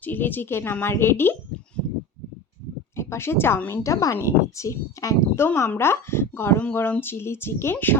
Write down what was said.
Chilli chicken আমার ready. এপাশে চাউমিনটা বানিয়ে নিচ্ছি। একদম আমরা গরম গরম চিলি চিকেন।